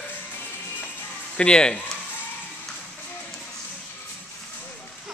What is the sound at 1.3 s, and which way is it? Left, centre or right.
Speech, centre.